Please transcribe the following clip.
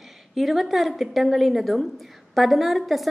26 திட்டங்களினதும் 16.